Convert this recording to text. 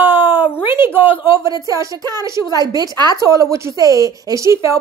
Rennie goes over to tell Shekinah. She was like, bitch, I told her what you said, and she felt